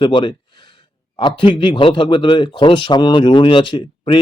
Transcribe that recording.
পারে। আর্থিক দিক ভালো থাকবে, তবে খরচ সামলানো জরুরি আছে। প্রেম।